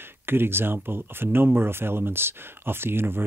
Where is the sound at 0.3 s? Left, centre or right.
Right.